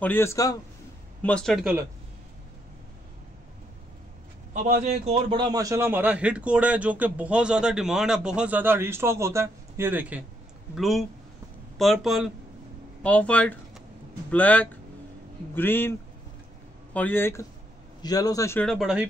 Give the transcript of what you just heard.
और ये इसका मस्टर्ड कलर। अब आ जाए एक और बड़ा माशाल्लाह हमारा हिट कोड है जो कि बहुत ज़्यादा डिमांड है, बहुत ज़्यादा रीस्टॉक होता है। ये देखें, blue, purple, off white, black, green और ये एक येलो सा शेड है, बड़ा ही।